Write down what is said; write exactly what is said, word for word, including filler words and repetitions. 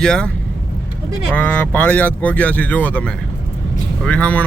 ગયા. પાળિયાદ પહોંચ્યા છીએ. જુઓ તમે, વિહામણ.